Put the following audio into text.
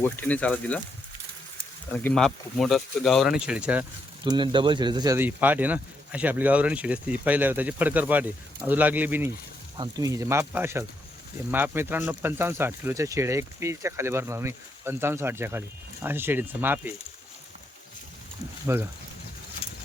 गोष्टीने चालत दिला, कारण की माप खूप मोठं असतं गावरानी शेळीच्या तुलनेत. डबल शेळी जशी आता ही पाट आहे ना, अशी आपली गावरानी शेळी असते. ही पहिल्या त्याची फडकर पाट आहे, अजून लागली बी नाही. आणि तुम्ही हे जे माप पाहशाल, ते माप मित्रांनो 55-60 किलोच्या शेळ्या एक पीच्या खाली भरणार नाही, 55-60च्या खाली अशा शेळीचं माप आहे बघा.